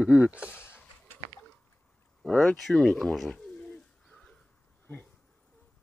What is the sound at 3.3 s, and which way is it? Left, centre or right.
Bird, centre.